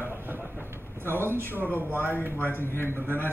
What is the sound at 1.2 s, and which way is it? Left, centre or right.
Speech, right.